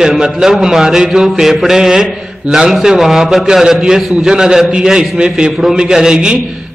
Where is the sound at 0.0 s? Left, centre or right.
Centre.